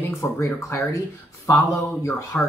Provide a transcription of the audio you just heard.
For greater clarity, follow your heart.